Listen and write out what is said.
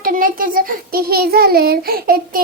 नाही त्याचं ते हे झालंय ते.